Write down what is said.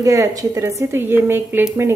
गया अच्छी तरह से। तो ये मैं एक प्लेट में।